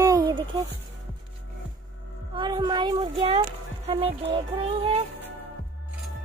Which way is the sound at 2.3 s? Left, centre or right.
Centre.